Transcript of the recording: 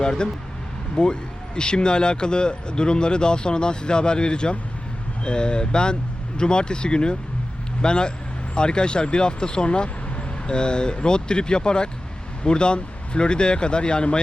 Verdim. Bu işimle alakalı durumları daha sonradan size haber vereceğim. Ben cumartesi günü, ben arkadaşlar bir hafta sonra road trip yaparak buradan Florida'ya kadar, yani.